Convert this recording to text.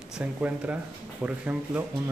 Se encuentra, por ejemplo, uno.